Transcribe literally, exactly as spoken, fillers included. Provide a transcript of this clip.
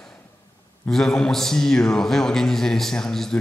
Nous avons aussi réorganisé les services de